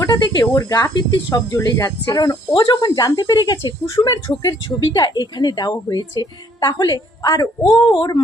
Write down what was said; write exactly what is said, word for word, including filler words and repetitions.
ওটা দেখে ওর গা পিত্তি সব জ্বলে যাচ্ছে, কারণ ও যখন জানতে পেরে গেছে কুসুমের চোখের ছবিটা এখানে দেওয়া হয়েছে, তাহলে আর ও ওর।